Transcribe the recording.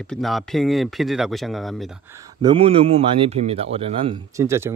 나 피리라고 생각합니다. 너무너무 많이 핍니다. 올해는 진짜.